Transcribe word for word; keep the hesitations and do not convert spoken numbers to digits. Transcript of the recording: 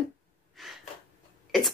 It's